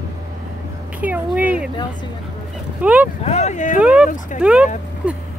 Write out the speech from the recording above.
Can't wait. Whoop. Oh yeah, whoop, whoop.